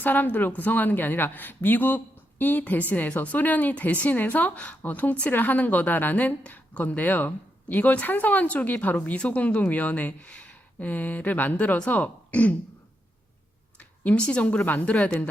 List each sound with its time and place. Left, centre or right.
0.0 s a woman's voice: left
13.7 s a woman's voice: left